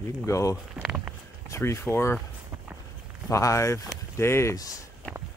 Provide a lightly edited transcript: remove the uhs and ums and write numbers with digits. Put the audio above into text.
You can go 3, 4, 5 days.